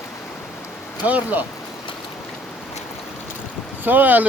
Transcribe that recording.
Tarla. Sağ.